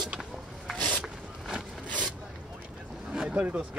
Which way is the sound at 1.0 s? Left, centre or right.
Centre.